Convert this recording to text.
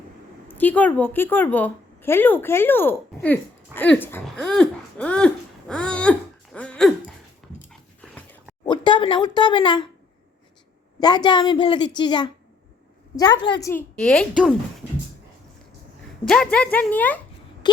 কি করব, কি করব? খেলু খেলু। উঠতে হবে না, উঠতে হবে না, যা যা, আমি ফেলে দিচ্ছি, যা যা ফেলছি। এই ডুম, যা যা যা, নিয়ে আয়।